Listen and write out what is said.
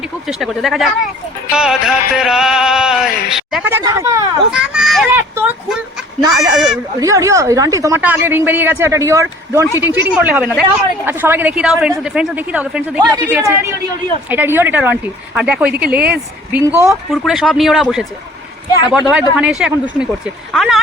খুব চেষ্টা করছে, দেখা যাক, দেখা যাক, দেখা যাক। তোর খুল। না, রিও, রিও, রন্টি, তোমারটা আগে রিং বেরিয়ে গেছে, এটা রিওর। Don't cheating, cheating করলে হবে না। দেখো, আচ্ছা, সবাইকে দেখিয়ে দাও, ফ্রেন্ডস ফ্রেন্ডস দেখিয়ে দাও, ফ্রেন্ডস দেখিয়ে দাও কি পেয়েছে। এটা রিওর, এটা রন্টি। আর দেখো, এদিকে লেজ, বিঙ্গো, কুরকুরে সব নিয়ে ওরা বসেছে। আর বড় ভাইয়ের দোকানে এসে এখন দুষ্টুমি করছে। আর না।